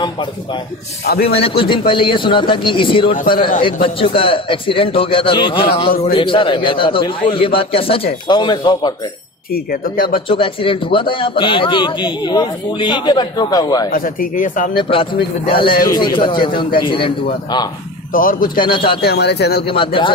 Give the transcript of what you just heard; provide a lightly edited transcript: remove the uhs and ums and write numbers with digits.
पड़ चुका है। अभी मैंने कुछ दिन पहले ये सुना था कि इसी रोड पर एक बच्चों का एक्सीडेंट हो गया था, रोड खराब था, उसमें रिक्शा गिर गया था, तो बिल्कुल। ये बात क्या सच है? 100 में 100%। ठीक है, तो क्या बच्चों का एक्सीडेंट हुआ था यहाँ पर? जी जी जी, ये स्कूल ही के बच्चों का हुआ है। अच्छा ठीक है, ये सामने प्राथमिक विद्यालय है, उसी के बच्चे थे, उनका एक्सीडेंट हुआ था। हाँ। तो और कुछ कहना चाहते हैं हमारे चैनल के माध्यम से?